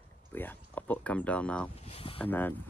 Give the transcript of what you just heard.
But yeah, I'll put the camera down now, and then